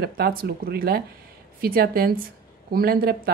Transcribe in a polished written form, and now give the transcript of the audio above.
Îndreptați lucrurile, fiți atenți cum le îndreptați.